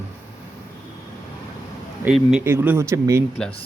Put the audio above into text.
এগুলোই হচ্ছে main class.